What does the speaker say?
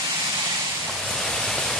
(no speech)